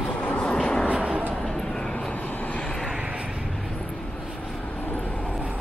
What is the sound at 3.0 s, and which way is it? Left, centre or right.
Vehicle, right.